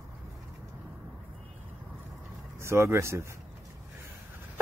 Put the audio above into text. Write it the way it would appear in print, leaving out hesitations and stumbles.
So aggressive.